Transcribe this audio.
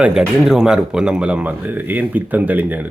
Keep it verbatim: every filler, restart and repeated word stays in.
கஜேந்திரகுமார் பொன்னம்பலம் வந்து ஏன் பித்தம் தெளிஞ்ச?